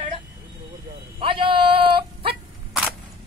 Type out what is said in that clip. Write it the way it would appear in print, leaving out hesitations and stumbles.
बाजू।